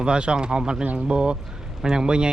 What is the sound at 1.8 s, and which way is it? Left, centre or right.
Speech, centre.